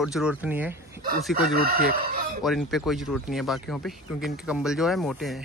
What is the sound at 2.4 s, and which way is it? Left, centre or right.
Speech, centre.